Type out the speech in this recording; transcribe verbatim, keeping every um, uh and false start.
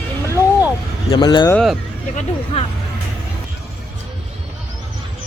มันโลภ อย่ามาเลิฟ เดี๋ยวกระดูกหัก